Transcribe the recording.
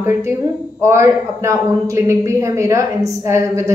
करती हूँ और अपना ओन क्लिनिक भी है मेरा विद।